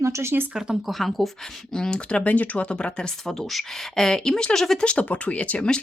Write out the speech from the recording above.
Jednocześnie z kartą kochanków, która będzie czuła to braterstwo dusz. I myślę, że Wy też to poczujecie. Myślę,